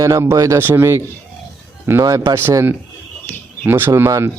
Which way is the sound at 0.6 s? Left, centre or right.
Right.